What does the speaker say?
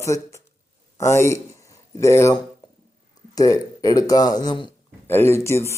Asset ആയി ഇദ്ദേഹത്തെ എടുക്കാനും LG.